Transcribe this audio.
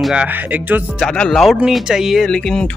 Exhaust ज़्यादा loud नहीं चाहिए, लेकिन।